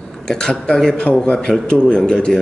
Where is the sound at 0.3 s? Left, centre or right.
Centre.